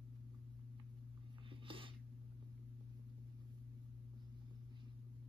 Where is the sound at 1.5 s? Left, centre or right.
Centre.